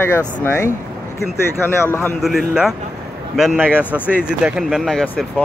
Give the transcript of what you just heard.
গাছ নাই, কিন্তু এখানে আলহামদুলিল্লাহ বেন্না গাছ আছে। এই যে দেখেন বেন্না গাছের ফল।